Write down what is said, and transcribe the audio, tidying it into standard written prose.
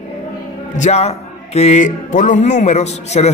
Ya que por los números se